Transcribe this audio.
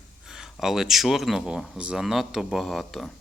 Але чорного занадто багато.